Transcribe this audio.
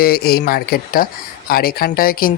এই মার্কেটটা। আর এখানটায় কিন্তু।